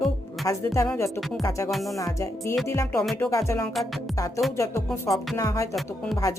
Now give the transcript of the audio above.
ভাজতে থাকলাম যতক্ষণ কাঁচা গন্ধ না যায়। দিয়ে দিলাম টমেটো, কাঁচা লঙ্কা, তাতেও যতক্ষণ সফট না হয় ততক্ষণ ভাজবো।